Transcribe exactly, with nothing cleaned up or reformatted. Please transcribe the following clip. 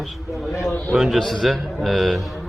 Önce size e,